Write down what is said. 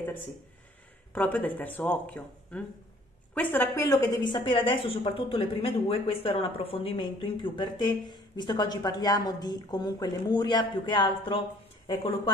Ripetersi proprio del terzo occhio. Questo era quello che devi sapere adesso, soprattutto le prime due. Questo era un approfondimento in più per te, visto che oggi parliamo di comunque Lemuria più che altro. Eccolo qua.